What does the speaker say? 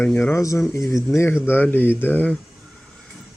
Разом, і від них далі йде.